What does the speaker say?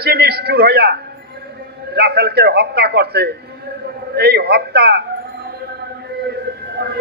নিষ্ঠুর হইয়া রাসেলকে হত্যা করছে। এই হত্যা।